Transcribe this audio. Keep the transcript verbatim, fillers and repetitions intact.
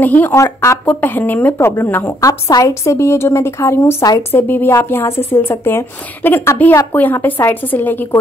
नहीं और आपको पहनने में प्रॉब्लम ना हो। आप साइड से भी, ये जो मैं दिखा रही हूँ साइड से भी, भी आप यहाँ से सिल सकते हैं, लेकिन अभी आपको यहाँ पे साइड से सिलने की कोई